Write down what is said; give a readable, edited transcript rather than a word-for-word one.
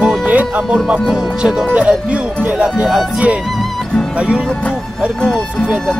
Poyen, amor mapuche, donde el piu que late al 100. Kayurupu, hermoso fiel.